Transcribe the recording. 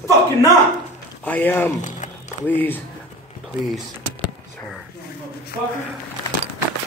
Fucking not! I am. Please, please, sir. Motherfucker.